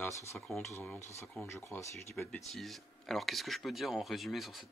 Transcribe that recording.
À 150, aux environs de 150 je crois, si je dis pas de bêtises. Alors qu'est-ce que je peux dire en résumé sur cette